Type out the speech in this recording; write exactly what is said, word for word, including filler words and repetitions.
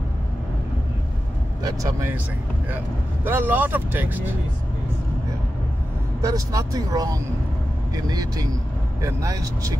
That's amazing. Yeah. There are a lot of texts. Cornelius, please. Yeah. There is nothing wrong in eating a nice chicken.